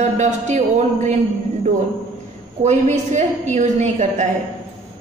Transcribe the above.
Dusty old green door, कोई भी इसे यूज नहीं करता है।